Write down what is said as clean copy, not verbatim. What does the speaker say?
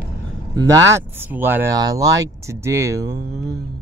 That's what I like to do.